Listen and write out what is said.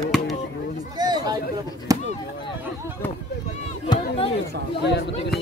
Biar betul.